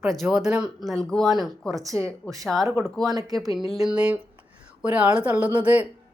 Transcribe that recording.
പ്രചോദനം നൽകുവാനും കുറച്ച് ഉഷാറ് കൊടുക്കുവാനൊക്കെ പിന്നിൽ നിന്ന് ഒരാൾ തള്ളുന്നത്.